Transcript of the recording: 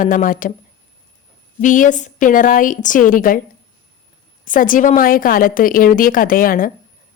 വന്ന മാറ്റം. VS Pinarayi ചേരികൾ സജീവമായ കാലത്ത് എഴുതിയ കഥയാണ്.